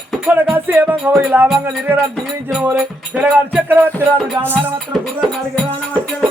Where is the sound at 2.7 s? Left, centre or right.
Centre.